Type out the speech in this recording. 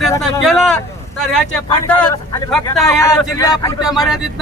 प्रयत्न केला तर ह्याचे पडतात फक्त ह्या जिल्ह्यापुरत्या मर्यादित.